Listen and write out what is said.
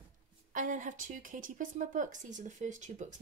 I then have two Katie Wismer books. These are the first two books